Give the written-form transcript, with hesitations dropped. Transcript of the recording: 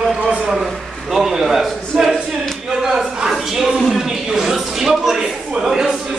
Domnul Ionaș, eu nu știu nimic, eu să fiu corect. Vreau să fiu.